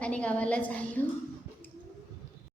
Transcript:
आणि गावाला चाललो.